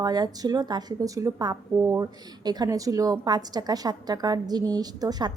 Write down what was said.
যাচ্ছিলো। তার সাথে ছিল পাঁপড়, এখানে ছিল 5 টাকা 7 টাকার জিনিস। তো 7।